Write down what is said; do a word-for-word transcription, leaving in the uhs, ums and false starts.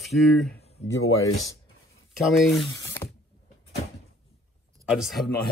Few giveaways coming. I just have not